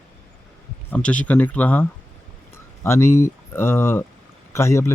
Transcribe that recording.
आमच्याशी कनेक्ट राहा आणि काही आपले.